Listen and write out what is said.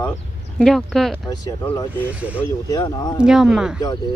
Do cơ. Phải xỉa đó lại chị xỉa đó dù thế nó. Do mà. Cho chị.